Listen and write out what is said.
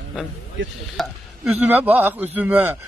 Üzüme bak üzüme.